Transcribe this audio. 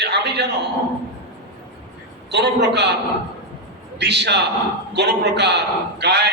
আমি যেন কোন প্রকার দিশা, কোন প্রকার গাইড।